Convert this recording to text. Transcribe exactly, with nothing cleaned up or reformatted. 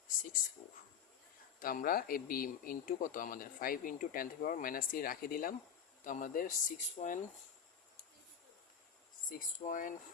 six four তো আমরা এই বি ইন্টু কত আমাদের five into ten power minus three রাখি দিলাম তো আমাদের six point six point.